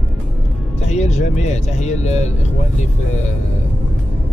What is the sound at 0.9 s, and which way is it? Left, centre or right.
Speech, left.